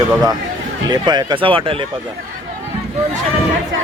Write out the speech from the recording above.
हे बघा, लेपा आहे. कसा वाटा लेपाचा? 200.